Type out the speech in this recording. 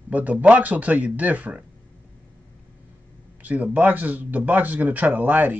But the box will tell you different. See, the box is going to try to lie to